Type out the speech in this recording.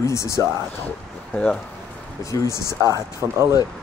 Louise is echt hot. Ja. Dus Louise is echt van alle.